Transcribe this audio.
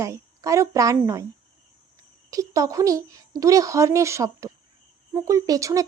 কারো প্রাণ নয়। ঠিক তখনই দূরে হর্নের শব্দ। মুকুল পেছনে।